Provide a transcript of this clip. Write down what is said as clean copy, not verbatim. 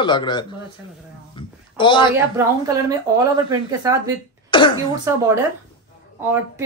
लग रहा है। बहुत अच्छा लग रहा है। और आ गया ब्राउन कलर में all over print के साथ विद क्यूट सा बॉर्डर और।